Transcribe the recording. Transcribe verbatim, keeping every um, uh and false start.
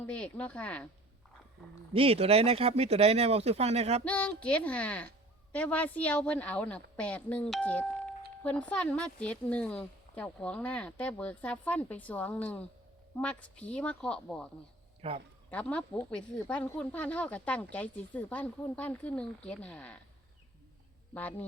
เลขเนาะค่ะ นี่ตัวใดนะครับ มีตัวใดแน่บอกซื้อฟังนะครับ หนึ่งเจ็ดห้าแต่ว่าเซียวเพิ่นเอาน่ะแปดหนึ่งเจ็ดเพิ่นฟันมาเจ็ดหนึ่งเจ้าของหน้า แต่เบิกทรัพย์ฟันไปสองหนึ่งมักผีมาเคาะบอกเนี่ย ครับ กลับมาปลุกไปซื้อพันคูณพันเฮาก็ตั้งใจสิซื้อพันคูณพันคือหนึ่งเจ็ดห้าบาทนี้